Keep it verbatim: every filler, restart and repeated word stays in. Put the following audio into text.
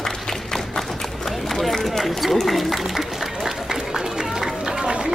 Ik, ik hield ook niet.